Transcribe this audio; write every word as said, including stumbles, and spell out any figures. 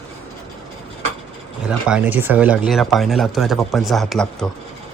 ह्याला पाळण्याची सवय लागली. ह्याला पाळणं लागतो, नाही तर पप्पांचा हात लागतो.